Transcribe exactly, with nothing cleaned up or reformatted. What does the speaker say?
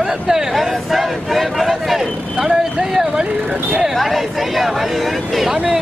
தடை செய்ய வலியுறுத்தி தடை செய்ய வலியுறுத்தி தமிழ்.